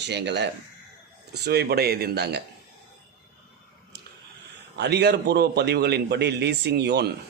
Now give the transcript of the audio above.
விஷயங்களை சுவைப்பட எழுதியிருந்தாங்க. அதிகாரப்பூர்வ பதிவுகளின்படி லீசிங் யோன்.